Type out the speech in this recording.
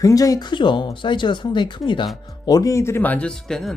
굉장히 크죠. 사이즈가 상당히 큽니다. 어린이들이 만졌을 때는.